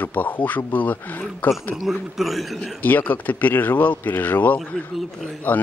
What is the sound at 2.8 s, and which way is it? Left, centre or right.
Speech, left.